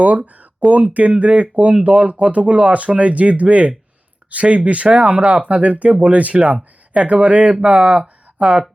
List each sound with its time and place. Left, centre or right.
0.0 s speech: right
1.2 s speech: right
6.3 s speech: right